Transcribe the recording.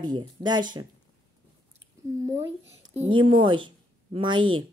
Дальше. Мой. Не мой. Мои.